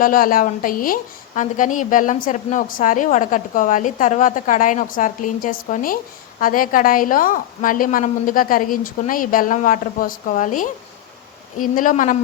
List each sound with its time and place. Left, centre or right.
0.0 s a woman's voice: left